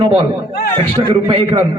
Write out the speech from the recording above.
No ball, extra के रूप में 1 रन।